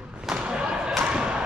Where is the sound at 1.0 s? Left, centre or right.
Right.